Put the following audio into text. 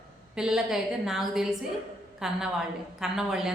పిల్లలకైతే నాకు తెలిసి కన్నవాళ్ళే. కన్నవాళ్ళు.